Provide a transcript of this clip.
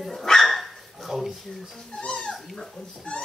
Trau dich.